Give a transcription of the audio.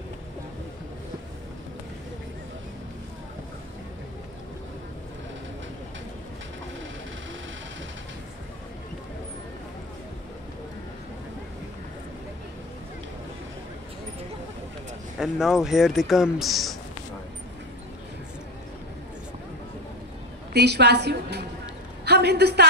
And now here they comes. देशवासियों, हम हिंदुस्तान।